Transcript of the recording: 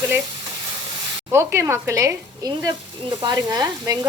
okay மக்களே, இங்கே பாருங்கள்,